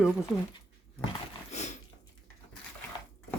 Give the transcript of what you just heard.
벌써.